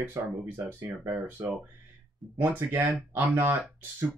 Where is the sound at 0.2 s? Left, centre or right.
Right.